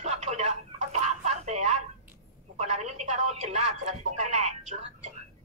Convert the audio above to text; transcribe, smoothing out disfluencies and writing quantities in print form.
Ya pasar dean. Bukan hari ini karo jenat, jenat bokene. Cuma.